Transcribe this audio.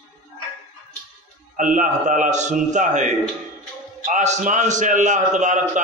अल्लाह ताला सुनता है। आसमान से अल्लाह तबारक।